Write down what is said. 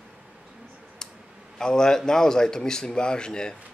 Ale naozaj to myslím vážne.